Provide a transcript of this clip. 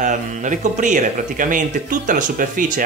ricoprire praticamente tutta la superficie.